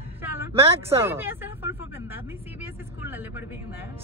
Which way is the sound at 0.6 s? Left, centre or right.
Centre.